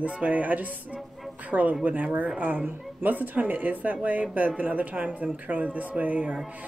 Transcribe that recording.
This way. I just curl it whenever. Most of the time it is that way, but then other times I'm curling it this way or